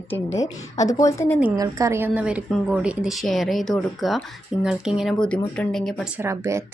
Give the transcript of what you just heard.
ഉണ്ട്. അതുപോലെ തന്നെ നിങ്ങൾക്കറിയാവുന്നവർക്കും കൂടി ഇത് ഷെയർ ചെയ്ത് കൊടുക്കുക. നിങ്ങൾക്കിങ്ങനെ ബുദ്ധിമുട്ടുണ്ടെങ്കിൽ പക്ഷേ റബ്ബ്.